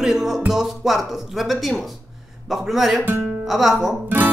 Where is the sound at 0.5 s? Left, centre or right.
Centre.